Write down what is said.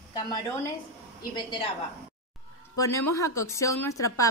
Camarones y beteraba. Ponemos a cocción nuestra papa.